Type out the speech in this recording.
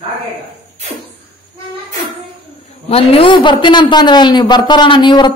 ನೀವು ಬರ್ತೀನಂತ ಅಂದ್ರೆ ನೀವು ಬರ್ತಾರಣ್ಣ, ನೀವು.